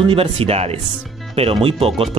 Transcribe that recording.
Universidades, pero muy pocos.